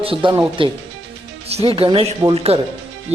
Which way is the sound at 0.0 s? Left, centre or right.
Right.